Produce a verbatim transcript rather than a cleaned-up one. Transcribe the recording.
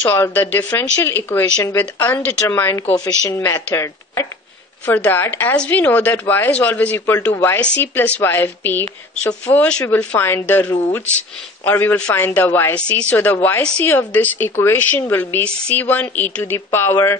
Solve the differential equation with undetermined coefficient method. For that, as we know that y is always equal to Y C plus Y B, so first we will find the roots, or we will find the Y C. So the Y C of this equation will be C one e to the power